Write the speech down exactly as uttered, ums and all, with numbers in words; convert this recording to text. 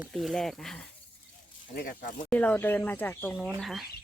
ปีแรกนะคะ อันนี้ก็สาม ที่เราเดินมาจากตรงนู้นนะคะ